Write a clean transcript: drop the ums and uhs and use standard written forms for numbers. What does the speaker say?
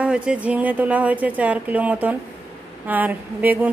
হয়েছে, ঝিঙে তোলা হয়েছে 4 কিলো মতন, আর বেগুন।